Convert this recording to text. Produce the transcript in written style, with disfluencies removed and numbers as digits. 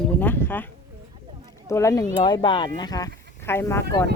อยู่นะคะ ตัวละ100 บาทนะคะ ใครมาก่อน